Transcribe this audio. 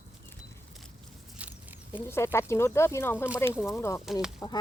เห็นอยู่ใส่ตัดกินรถเด้อพี่น้องเพิ่นบ่ได้หวงดอกอันนี้เขาหา